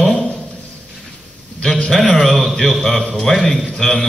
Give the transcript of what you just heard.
The General Duke of Wellington.